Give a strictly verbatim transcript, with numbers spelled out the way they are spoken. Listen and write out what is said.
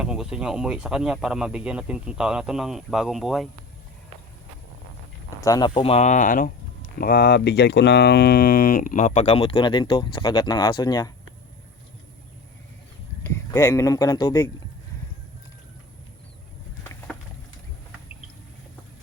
Kung gusto niya umuwi sa kanya para mabigyan natin itong tao na to ng bagong buhay. At sana po ma ano, makabigyan ko ng mapagamot ko na din to sa kagat ng aso niya. Kaya iminom ka ng tubig.